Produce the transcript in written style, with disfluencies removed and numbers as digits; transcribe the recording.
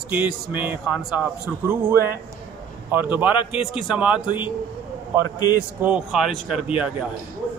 Case में खान साहब सुरखरू हुए हैं और दोबारा केस की समाअत हुई और केस को खारिज कर दिया गया है।